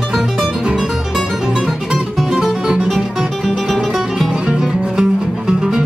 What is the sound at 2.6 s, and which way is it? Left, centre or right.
Music, centre.